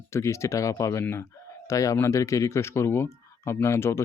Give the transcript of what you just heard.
কিস্তির টাকা পাবেন না। তাই আপনাদেরকে রিকোয়েস্ট করব, আপনারা যত